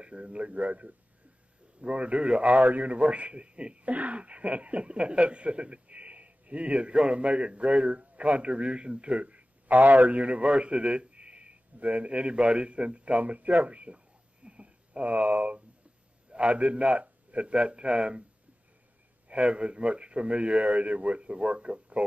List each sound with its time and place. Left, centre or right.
0.0 s a man's voice: right
16.3 s a man's voice: right
19.2 s speech: right